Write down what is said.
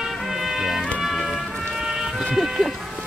Yeah, I'm getting too old for this.